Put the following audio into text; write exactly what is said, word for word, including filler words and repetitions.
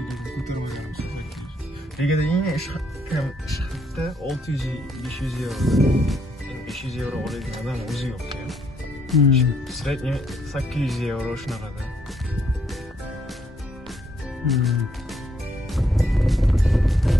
Ko'tarmaganmiz sakkiz yuz. Rigada eng ish kam ish haqi olti yuz, besh yuz yevro. Endi besh yuz yevro oladigan odam o'zi yo'q. Hmm. Средний sakkiz yuz yevro shunaqada. Hmm.